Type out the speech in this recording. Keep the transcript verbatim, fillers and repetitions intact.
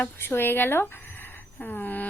হয়ে গেল।